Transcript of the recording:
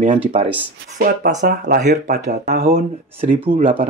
Di Paris. Fuad Pasha lahir pada tahun 1800.